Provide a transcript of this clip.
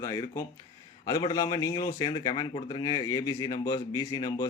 தான் இருக்கும். அது மட்டும் இல்லாமல் நீங்களும் சேர்ந்து கமெண்ட் கொடுத்துருங்க. ABC numbers, PC numbers.